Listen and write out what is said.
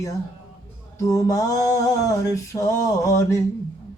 তোমার সনে।